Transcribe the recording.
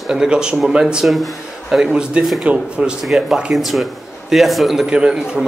And they got some momentum, and it was difficult for us to get back into it. The effort and the commitment from